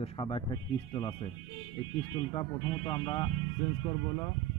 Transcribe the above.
সাদা একটা ক্রিস্টাল আছে, এই ক্রিস্টালটা প্রথমত আমরা চেঞ্জ করবো হলো।